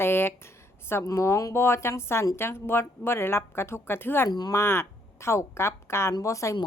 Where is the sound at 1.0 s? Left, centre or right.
Left.